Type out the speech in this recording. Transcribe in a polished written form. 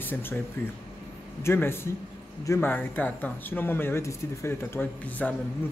Simple, soyez pur. Dieu merci, Dieu m'a arrêté à temps. Sinon, moi, j'avais décidé de faire des tatouages bizarres même.